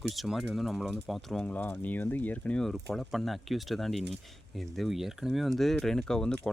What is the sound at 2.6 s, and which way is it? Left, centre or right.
Speech, centre.